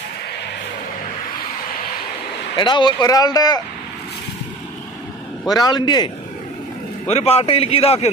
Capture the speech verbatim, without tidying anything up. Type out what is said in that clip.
എടാ, ഒ- ഒരാളുടെ ഒരാളിന്റെ ഒരു പാട്ടയിലേക്ക് ഇതാക്ക്.